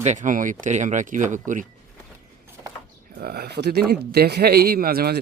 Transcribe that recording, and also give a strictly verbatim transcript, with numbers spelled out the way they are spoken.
দেখামো ইফতারি আমরা কিভাবে করি। প্রতিদিনই দেখাই, মাঝে মাঝে।